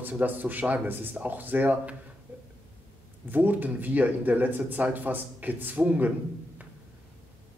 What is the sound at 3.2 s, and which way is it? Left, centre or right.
Speech, right.